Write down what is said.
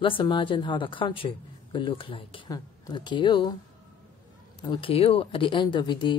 Let's imagine how the country will look like. Okay, oh. Okay, oh. At the end of the day,